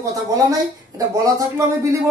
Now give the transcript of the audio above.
কথা বলা নাই, এটা বলা থাকলেও আমি বিলিভ।